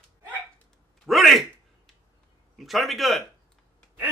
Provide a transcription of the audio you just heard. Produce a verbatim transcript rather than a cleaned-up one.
Rudy! I'm trying to be good.